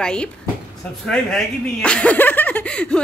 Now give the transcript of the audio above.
Subscribe है कि नहीं है?